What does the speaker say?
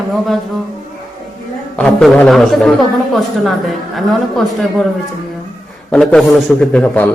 আমিও বাসবো। আপনি ভালোবাসবেন। আমাকে যেন কখনো কষ্ট না দেয়। আমি অনেক কষ্ট বড় হয়েছি ভাইয়া। মানে কখনো সুখের দেখা পান।